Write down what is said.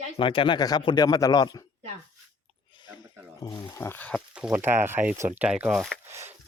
หลังจากนั้นก็ขับคนเดียวมาตลอด จ้ะ ขับมาตลอด อ๋อ ครับ ทุกคนถ้าใครสนใจก็